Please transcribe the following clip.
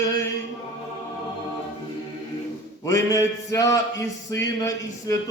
Во ім'я Отця і Сина, і Святого.